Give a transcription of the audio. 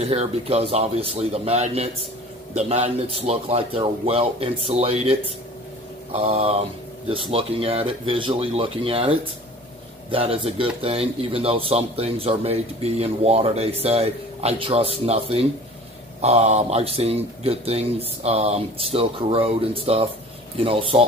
Here because obviously the magnets look like they're well insulated. Just looking at it, visually looking at it, that is a good thing. Even though some things are made to be in water, they say, I trust nothing. I've seen good things still corrode and stuff. You know, salt.